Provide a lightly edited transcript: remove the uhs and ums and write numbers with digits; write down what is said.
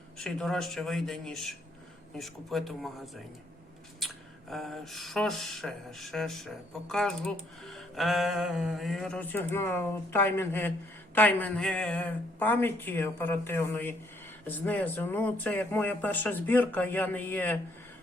Ще й дорожче вийде, ніж купити в магазині. Що ще? Ще? Покажу. Я розігнав таймінги пам'яті оперативної знизу. Ну, це як моя перша збірка, я не є.